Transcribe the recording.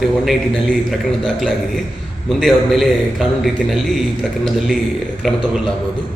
190ನಲ್ಲಿ ಪ್ರಕರಣ ದಾಖಲಾಗಿದೆ. ಮುಂದೆ ಅವರ ಮೇಲೆ ಕಾನೂನು ರೀತಿಯಲ್ಲಿ ಈ ಪ್ರಕರಣದಲ್ಲಿ ಕ್ರಮ ತಗೊಳ್ಳಲಾಗುವುದು.